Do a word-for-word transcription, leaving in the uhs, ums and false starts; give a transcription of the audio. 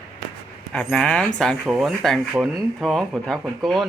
อาบน้ำสางขนแต่งขนท้องขนเท้าขนก้น